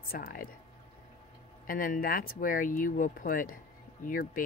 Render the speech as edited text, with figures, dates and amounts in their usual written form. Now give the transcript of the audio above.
Side. And then that's where you will put your